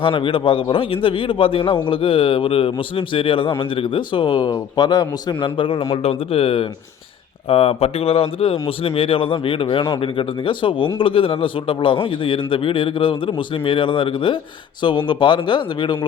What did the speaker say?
அழகான வீடை பார்க்க போகிறோம். இந்த வீடு பார்த்தீங்கன்னா உங்களுக்கு ஒரு முஸ்லீம்ஸ் ஏரியாவில் தான் அமைஞ்சிருக்குது. ஸோ பல முஸ்லீம் நண்பர்கள் நம்மள்ட்ட வந்துட்டு பர்டிகுலராக வந்துட்டு முஸ்லீம் ஏரியாவில் தான் வீடு வேணும் அப்படின்னு கேட்டிருந்தீங்க. ஸோ உங்களுக்கு இது நல்ல சூட்டபுள் ஆகும். இந்த வீடு இருக்கிறது வந்துட்டு முஸ்லீம் ஏரியாவில் தான் இருக்குது. ஸோ உங்கள் பாருங்கள், இந்த வீடு உங்களுக்கு.